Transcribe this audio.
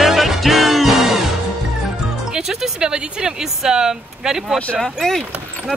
Я чувствую себя водителем из Гарри Поттера. Эй!